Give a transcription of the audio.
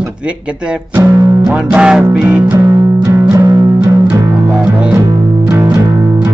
Get there. One bar of B, one bar of A.